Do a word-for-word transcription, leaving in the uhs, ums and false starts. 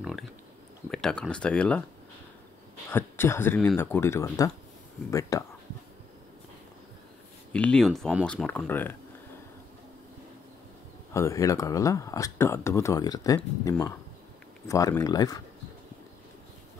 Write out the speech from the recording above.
ನೋಡಿ, ಬೆಟ್ಟ ಕಾಣಿಸ್ತಾ ಇದೆಯಲ್ಲ, ಹಚ್ಚ ಹಸಿರಿನಿಂದ ಕೂಡಿರುವಂಥ ಬೆಟ್ಟ. ಇಲ್ಲಿ ಒಂದು ಫಾರ್ಮ್ ಹೌಸ್ ಮಾಡಿಕೊಂಡ್ರೆ ಅದು ಹೇಳೋಕ್ಕಾಗಲ್ಲ, ಅಷ್ಟು ಅದ್ಭುತವಾಗಿರುತ್ತೆ ನಿಮ್ಮ ಫಾರ್ಮಿಂಗ್ ಲೈಫ್.